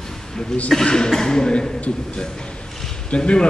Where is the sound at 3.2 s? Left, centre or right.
Left.